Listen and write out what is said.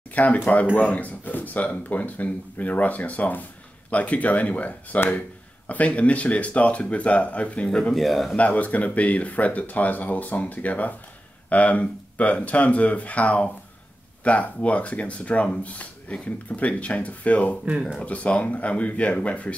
It can be quite overwhelming at certain points when you're writing a song. Like, it could go anywhere. So I think initially it started with that opening rhythm, and that was going to be the thread that ties the whole song together. But in terms of how that works against the drums, it can completely change the feel of the song. And we went through